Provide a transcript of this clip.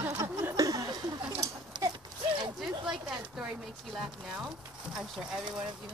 And just like that story makes you laugh now, I'm sure every one of you